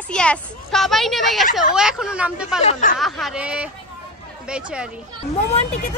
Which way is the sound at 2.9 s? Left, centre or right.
Centre.